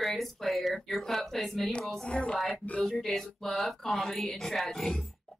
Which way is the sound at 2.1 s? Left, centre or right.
Centre.